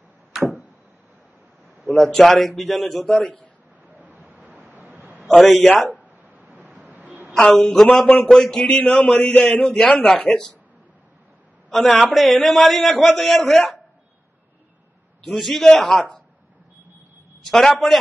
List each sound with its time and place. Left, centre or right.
2.0 s a man's voice: centre
4.0 s a sound: right
5.2 s a man's voice: centre
5.9 s a sound: right
7.4 s a man's voice: centre
8.5 s a man's voice: left
11.7 s a man's voice: centre
15.2 s a man's voice: centre
17.5 s a man's voice: centre